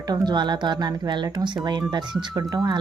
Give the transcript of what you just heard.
జ్వాలాతోరణానికి వెళ్ళటం, శివయ్యని దర్శించుకుంటాం.